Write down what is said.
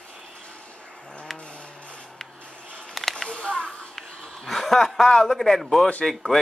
Look at that bullshit glitch.